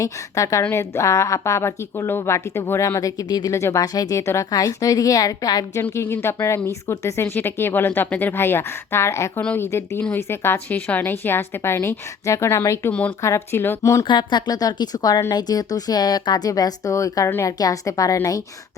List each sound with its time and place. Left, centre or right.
0.0 s a woman's voice: left
2.8 s a woman's voice: left
3.5 s a woman's voice: left
5.9 s speech: left
10.7 s speech: left
12.9 s speech: centre
13.2 s a woman's voice: left
14.2 s a woman's voice: left